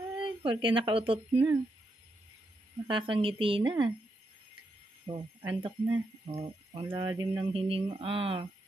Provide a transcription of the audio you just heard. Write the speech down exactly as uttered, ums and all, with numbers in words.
Ay, porque nakautot na. Nakakangiti na. Oh, antok na. Oh, ang lalim ng hininga. Ah.